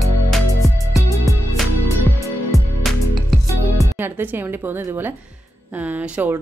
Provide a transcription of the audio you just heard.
അടുത്ത് ചെയ്യാൻ വേണ്ടി പോകുന്നത് ഇതുപോലെ ഷോൾഡർ.